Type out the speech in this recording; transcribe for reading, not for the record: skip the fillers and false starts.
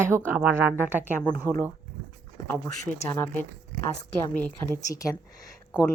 যাই হোক, আমার রান্নাটা কেমন হলো অবশ্যই জানাবেন। আজকে আমি এখানে চিকেন করলাম।